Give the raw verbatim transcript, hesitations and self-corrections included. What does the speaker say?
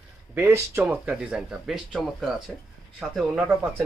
বেশ চমৎকার ডিজাইনটা, বেশ চমৎকার আছে। সাথে ওড়নাটাও পাচ্ছেন।